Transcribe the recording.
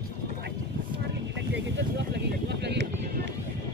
मार लेंगे, लग जाएगी तो लगेगा, लगेगा।